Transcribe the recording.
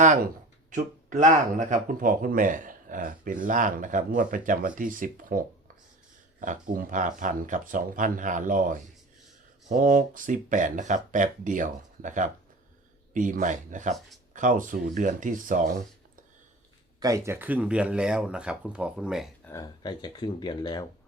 างชุดล่างนะครับ คุณพ่อคุณแม่เป็นล่างนะครับ งวดประจำวันที่ 16กุมภาพันธ์กับ 2568 นะครับ แป๊บเดียวนะครับ ปีใหม่นะครับ เข้าสู่เดือนที่ 2 ใกล้จะครึ่งเดือนแล้วนะครับ คุณพ่อคุณแม่ใกล้จะครึ่งเดือนแล้ว